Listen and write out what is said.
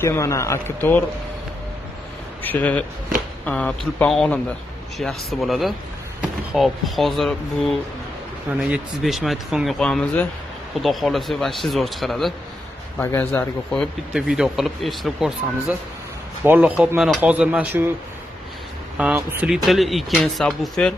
Mana Akator o'sha tulpon olindi. O'sha yaxshisi bo'ladi. Xo'p, hozir bu mana 705 magnitofonga qo'yamiz. Xudo xolasa, вообще zo'r chiqaradi. Bagajlarga qo'yib bitta video qilib eshittirib ko'rsamiz. Bolalar, xo'p, mana hozir mana shu усилитель и keyin subwoofer.